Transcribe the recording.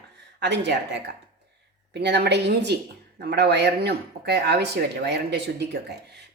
അതും ചേർത്തേക്കാം. പിന്നെ നമ്മുടെ ഇഞ്ചി നമ്മുടെ വയറിനും ഒക്കെ ആവശ്യമല്ലേ, വയറിന്റെ ശുദ്ധിക്കൊക്കെ.